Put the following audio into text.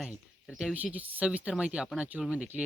आहे. तर त्याविषयीची सविस्तर माहिती आपण आजच्या व्हिडिओमध्ये क्लिअर.